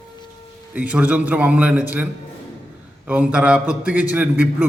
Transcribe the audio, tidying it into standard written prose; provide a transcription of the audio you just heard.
এই ষড়যন্ত্র মামলা এনেছিলেন এবং তারা প্রত্যেকেই ছিলেন বিপ্লবী।